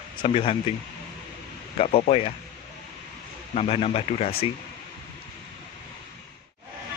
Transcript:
Sambil hunting. Gak apa-apa ya. Nambah-nambah durasi.